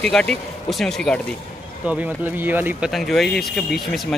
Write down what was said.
काटी, उसने उसकी काट दी। तो अभी मतलब ये वाली पतंग जो है ये इसके बीच में से।